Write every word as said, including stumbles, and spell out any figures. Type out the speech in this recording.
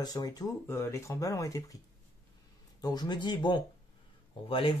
Et tout, euh, les trente balles ont été pris. Donc je me dis, bon, on va aller.